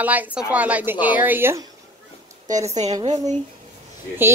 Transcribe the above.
So far I like the area. That is saying, really? He